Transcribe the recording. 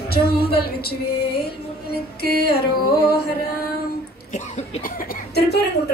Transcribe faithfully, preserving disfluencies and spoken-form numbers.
திருச்சிற்றம்பலம் வெற்றிவேல் முருகனுக்கு அரோகராம். திருப்பரங்குன்றம்.